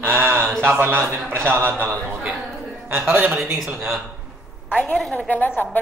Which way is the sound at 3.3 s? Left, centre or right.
Centre.